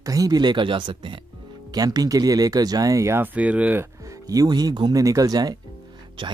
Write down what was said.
कहीं भी लेकर जा सकते हैं। कैंपिंग के लिए लेकर जाएं या फिर यूं ही घूमने निकल जाएं। चाहे।